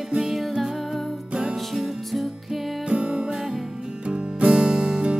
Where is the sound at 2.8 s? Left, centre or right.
Right.